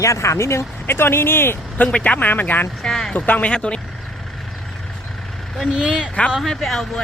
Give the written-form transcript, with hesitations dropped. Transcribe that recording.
ญาตถามนิดนึงไอ้ตัวนี้นี่เพิ่งไปจับมาเหมือนกัน ใช่ ถูกต้องไหมฮะตัวนี้ ตัวนี้ ครับ เขาให้ไปเอาวัว